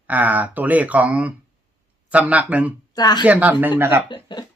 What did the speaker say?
ตัวเลขของสำนักหนึ่ง จ้า เซียนท่านหนึ่งนะครับ